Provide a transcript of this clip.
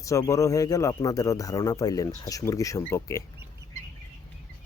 বড় হয়ে গেল, আপনাদেরও ধারণা পাইলেন হাঁস মুরগি সম্পর্কে।